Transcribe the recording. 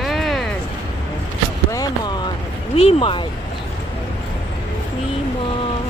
Wemart. Wemart. Wemart.